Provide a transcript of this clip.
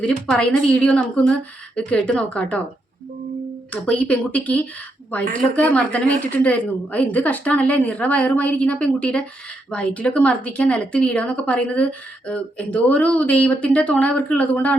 ഇവർ പറയുന്ന വീഡിയോ നമുക്കൊന്ന് കേട്ട് നോക്കാട്ടോ. അപ്പൊ ഈ പെൺകുട്ടിക്ക് വയറ്റിലൊക്കെ മർദ്ദനമേറ്റിട്ടുണ്ടായിരുന്നു. അത് എന്ത് കഷ്ടാണല്ലേ, നിറ വയറുമായിരിക്കുന്ന പെൺകുട്ടിയുടെ വയറ്റിലൊക്കെ മർദ്ദിക്കാൻ നിലത്ത് വീഴാന്നൊക്കെ പറയുന്നത് എന്തോ ഒരു ദൈവത്തിന്റെ തുണ അവർക്കുള്ളത് കൊണ്ടാണ്.